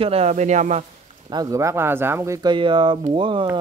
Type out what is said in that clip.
Trước bên em đã gửi bác là giá một cái cây búa.